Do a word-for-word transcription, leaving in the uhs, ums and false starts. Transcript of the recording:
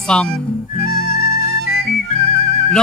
Femme.